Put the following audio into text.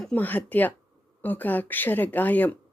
ఆత్మహత్య ఒక అక్షర గాయం.